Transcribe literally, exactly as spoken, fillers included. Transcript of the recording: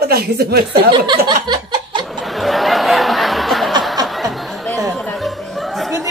Tayo sumasama sa... Kaya siya lagi. Diyos ko, di.